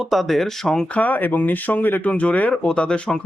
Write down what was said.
তাদের সংখ্যা এবং নিঃসঙ্গ ইলেকট্রন জোড়ের ও তাদের সংখ্যা।